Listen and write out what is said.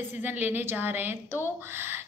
Decision लेने जा रहे हैं तो।